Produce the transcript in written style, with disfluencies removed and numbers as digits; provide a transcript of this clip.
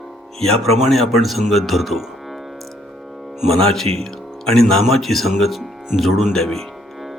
याप्रमाणे आपण संगत धरतो. मनाची आणि नामाची संगत जोडून द्यावी.